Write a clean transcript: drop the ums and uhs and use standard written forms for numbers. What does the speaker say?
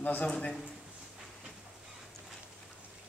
Назавжди.